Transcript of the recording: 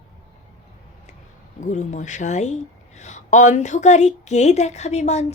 গুরুমশাই, অন্ধকারে কে দেখাবে?